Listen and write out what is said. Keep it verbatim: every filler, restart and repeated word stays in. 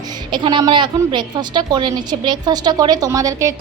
এখানে আমরা এখন ব্রেকফাস্টটা করে নিচ্ছি। ব্রেকফাস্টটা করে তোমাদেরকে।